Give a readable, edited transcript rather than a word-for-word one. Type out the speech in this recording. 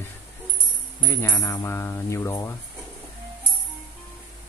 Mấy cái nhà nào mà nhiều đồ á.